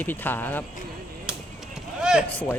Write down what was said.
พิธาครับ ยกสวย